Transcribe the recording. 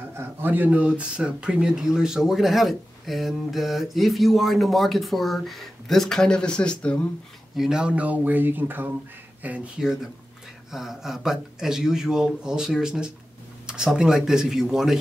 Audionote's premier dealer, so we're going to have it. And if you are in the market for this kind of a system, you now know where you can come and hear them. But as usual, all seriousness, something like this, if you want to